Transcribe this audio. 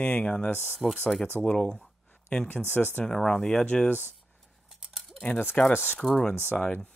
On this looks like it's a little inconsistent around the edges, and it's got a screw inside.